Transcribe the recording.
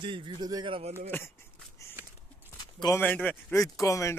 जी video देख रहा बोलो मैं। कमेंट में रोहित कमेंट।